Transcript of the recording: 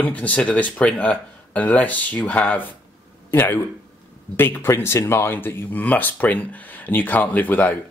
Wouldn't consider this printer unless you have, you know, big prints in mind that you must print and you can't live without.